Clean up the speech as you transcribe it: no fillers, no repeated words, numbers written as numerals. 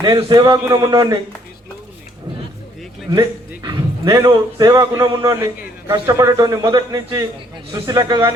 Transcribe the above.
నేను సేవాగుణం ఉన్నోడిని, నేను సేవాగుణం ఉన్నోడిని, కష్టపడేటోడిని. మొదటి నుంచి సుశీలక్క కానీ.